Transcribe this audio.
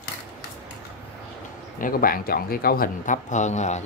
Nếu các bạn chọn cái cấu hình thấp hơn.